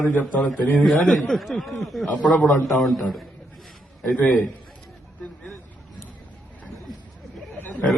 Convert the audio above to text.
చెప్తాడో తెలియదు కానీ అప్పుడప్పుడు అంటా ఉంటాడు. అయితే.